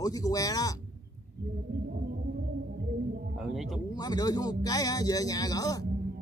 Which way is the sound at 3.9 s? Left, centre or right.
Centre.